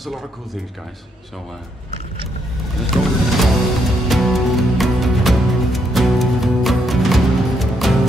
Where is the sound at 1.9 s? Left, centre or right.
Right.